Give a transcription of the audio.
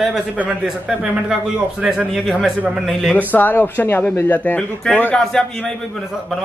वैसे पेमेंट दे सकते हैं। पेमेंट का कोई ऑप्शन ऐसा नहीं है कि हम ऐसे पेमेंट नहीं लेंगे, मतलब सारे ऑप्शन यहाँ पे मिल जाते हैं। बिल्कुल, क्रेडिट कार्ड से आप EMI पे बनवा।